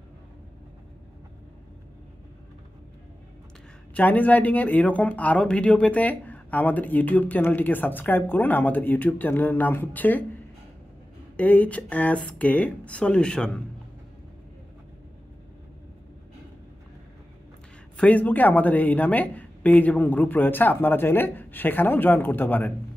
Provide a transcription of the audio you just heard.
Chinese রাইটিংয়ের এরকম আরও video পেতে আমাদের ইউটিউব চ্যানেলটিকে সাবস্ক্রাইব করুন। আমাদের ইউটিউব চ্যানেলের নাম হচ্ছে HSK solution. ফেসবুকে আমাদের এই নামে পেজ এবং গ্রুপ রয়েছে, আপনারা চাইলে সেখানেও জয়েন করতে পারেন।